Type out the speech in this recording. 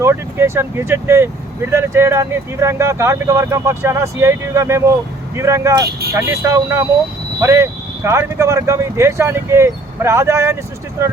Notification గెజెట్ని విడుదల చేయడాన్ని తీవ్రంగా కార్మిక వర్గం పక్షాన సిఐటియుగా మేము తీవ్రంగా ఖండిస్తూ ఉన్నాము. మరి కార్మిక వర్గం ఈ దేశానికి మరి ఆదాయాన్ని సృష్టిస్తున్న.